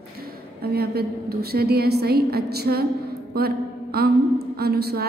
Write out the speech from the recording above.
अब यहाँ पे दूसरा दिया है सही अक्षर पर अंग अनुस्वार।